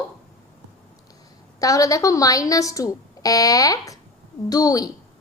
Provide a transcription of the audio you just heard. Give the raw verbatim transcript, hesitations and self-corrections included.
তাহলে দেখো minus two, এক, দুই।